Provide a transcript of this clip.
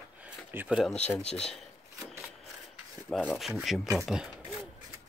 If you put it on the sensors, it might not function proper.